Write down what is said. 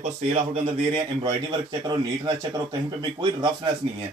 Cell offer के अंदर दे रहे हैं। Embroidery work check करो, नीटनेस चेक करो, कहीं पे भी कोई रफनेस नहीं है।